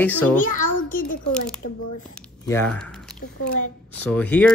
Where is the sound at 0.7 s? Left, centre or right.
Left.